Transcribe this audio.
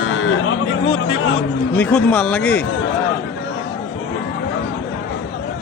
নিখুঁত নিখুঁত। নিখুঁত মাল নাকি?